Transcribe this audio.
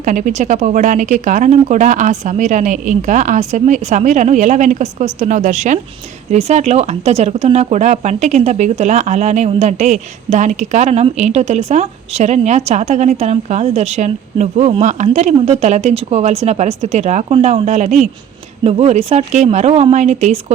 కనిపించకపోవడానికి కారణం కూడా ఆ సమీరానే. ఇంకా ఆ సమీరను ఎలా వెనుకొస్తున్నావు దర్శన్? రిసార్ట్లో అంత జరుగుతున్నా కూడా పంటి కింద బిగుతులా అలానే ఉందంటే దానికి కారణం ఏంటో తెలుసా? శరణ్య చాతగానితనం కాదు దర్శన్. నువ్వు మా అందరి ముందు తలదించుకోవాల్సిన పరిస్థితి రాకుండా ఉండాలని నువ్వు రిసార్ట్కి మరో అమ్మాయిని.